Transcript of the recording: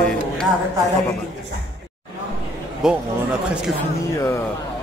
Ça sera pas mal. Bon, on a presque fini.